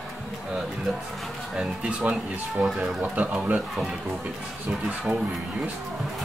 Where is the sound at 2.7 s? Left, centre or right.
Right.